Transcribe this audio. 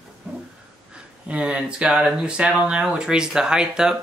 And it's got a new saddle now, which raises the height up.